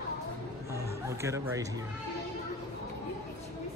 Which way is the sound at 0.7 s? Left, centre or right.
Centre.